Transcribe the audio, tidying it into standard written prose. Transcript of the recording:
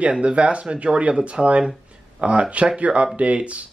Again, the vast majority of the time, check your updates.